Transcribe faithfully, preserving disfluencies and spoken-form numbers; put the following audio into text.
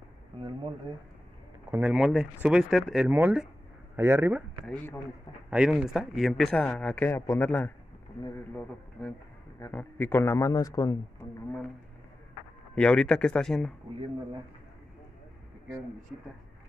Con el molde. Con el molde. ¿Sube usted el molde? Allá arriba. Ahí donde está. Ahí donde está. Y empieza a qué? A ponerla. A poner el lodo por dentro. Ah, y con la mano es con... Con la mano. ¿Y ahorita qué está haciendo? Puliéndola. Que queden lisita.